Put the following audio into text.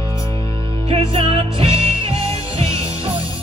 'Cause I'm TNT.